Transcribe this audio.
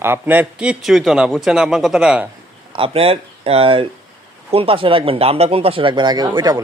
আপনার কিচ্ছুই তো না, বুঝছেন আমার কথাটা? আপনার কোন পাশে রাখবেন ড্রামটা, কোন পাশে রাখবেন আগে ওইটা বলেন।